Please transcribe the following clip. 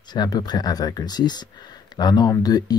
C'est à peu près 1,6. La norme de I.